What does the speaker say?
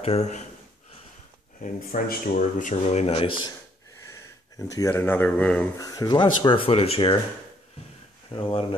And French doors, which are really nice, into yet another room. There's a lot of square footage here. And a lot of